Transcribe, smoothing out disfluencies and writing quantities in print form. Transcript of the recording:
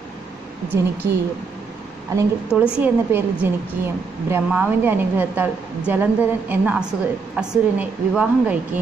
ജനിക്കുകയും അല്ലെങ്കിൽ തുളസി എന്ന പേരിൽ ജനിക്കുകയും ബ്രഹ്മാവിന്റെ അനുഗ്രഹത്താൽ ജലന്ധരൻ എന്ന അസുരനെ വിവാഹം കഴിക്കുകയും.